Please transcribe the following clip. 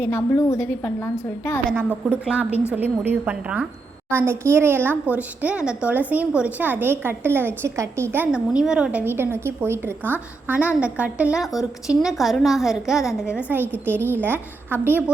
நம்மளும் உதவி பண்ணலான்னு சொல்லிட்டு அதை நம்ம கொடுக்கலாம் அப்படின்னு சொல்லி முடிவு பண்ணுறான். அந்த கீரையெல்லாம் பொறிச்சிட்டு அந்த துளசியும் பொறித்து அதே கட்டில் வச்சு கட்டிட்டு அந்த முனிவரோட வீட்டை நோக்கி போயிட்டுருக்கான். ஆனால் அந்த கட்டில் ஒரு சின்ன கருநாகம் இருக்குது. அது அந்த விவசாயிக்கு தெரியல. அப்படியே.